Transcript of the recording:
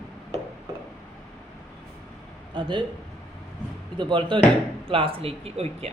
അത് ഇതുപോലത്തെ ഒരു ഗ്ലാസ്സിലേക്ക് ഒഴിക്കുക.